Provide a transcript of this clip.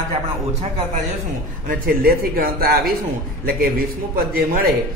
આપણે ઓછા કરતા જઈશું અને છેલ્લેથી ગણતા આવીશું, એટલે કે 20મું પદ જે મળે.